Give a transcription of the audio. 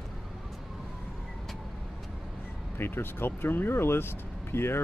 Painter, sculptor, muralist Pierre